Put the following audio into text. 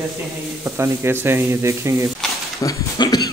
पता नहीं कैसे हैं ये, देखेंगे।